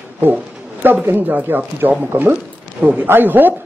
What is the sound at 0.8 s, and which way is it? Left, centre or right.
Speech, right.